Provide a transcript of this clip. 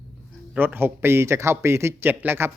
รถ 6 ปีจะเข้าปีที่ 7 แล้วครับ